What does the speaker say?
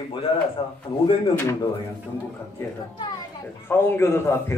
모자라서 한 500명 정도 그냥 전국 각지에서 그래서 화홍교도소 앞에.